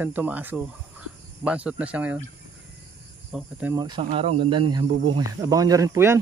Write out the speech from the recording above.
Tumaas, oh. Bansot na siya ngayon. Oh, kita yung mga isang araw, ang ganda niya, bubunga yan. Abangan nyo rin po yan.